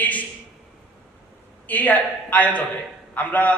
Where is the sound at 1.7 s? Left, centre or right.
Left.